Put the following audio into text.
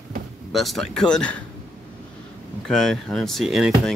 Best I could. Okay, I didn't see anything.